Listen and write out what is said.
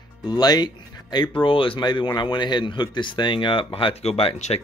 Late April is maybe when I went ahead and hooked this thing up. I'll have to go back and check